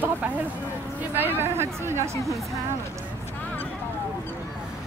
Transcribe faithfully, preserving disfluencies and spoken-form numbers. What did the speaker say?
打掰了，一掰一掰，还主人家心痛惨了，真的是。